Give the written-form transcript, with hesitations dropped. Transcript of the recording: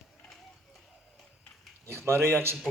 Niech Maryja Ci